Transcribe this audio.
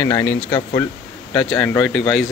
9 inch का full touch Android device.